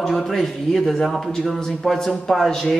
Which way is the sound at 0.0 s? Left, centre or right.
Centre.